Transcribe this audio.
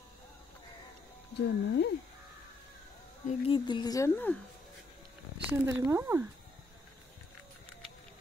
ଜହ୍ନ, ଏ ଗିଦିଲି ଜହ୍ନ, ସୁନ୍ଦରୀ ମାମା।